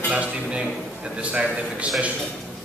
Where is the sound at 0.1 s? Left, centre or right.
Centre.